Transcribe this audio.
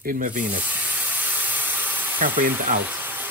In med vinet. Kanske inte allt.